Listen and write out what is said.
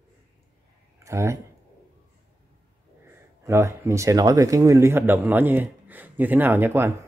Đấy. Rồi mình sẽ nói về cái nguyên lý hoạt động nó như thế nào nha các bạn.